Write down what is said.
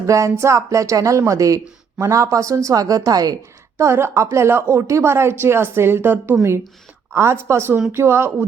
सगळ्यांचं आपल्या चॅनलमध्ये मनापासून स्वागत आहे. तर आपल्याला ओटी भरायची असेल तर तुम्ही आजपासून किंवा